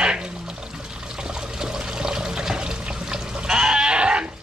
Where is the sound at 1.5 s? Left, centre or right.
Centre.